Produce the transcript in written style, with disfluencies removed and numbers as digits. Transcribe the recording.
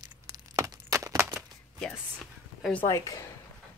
Yes, there's like